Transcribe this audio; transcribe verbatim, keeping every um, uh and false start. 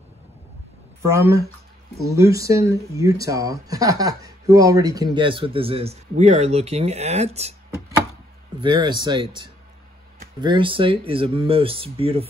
From Lucin, Utah, who already can guess what this is? We are looking at Variscite. Variscite is a most beautiful